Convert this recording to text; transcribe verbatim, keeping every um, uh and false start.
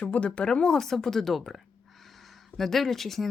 Що буде перемога, все буде добре. Не дивлячись ні.